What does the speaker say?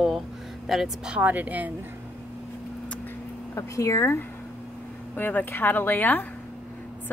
That it's potted in. Up here we have a Cattleya. It's